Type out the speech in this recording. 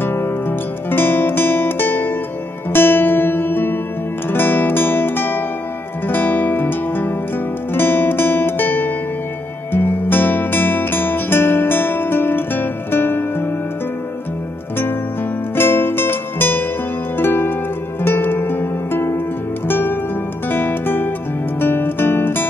(no speech)